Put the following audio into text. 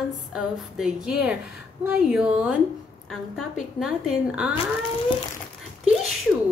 Of the year. Ngayon, ang topic natin ay tissue.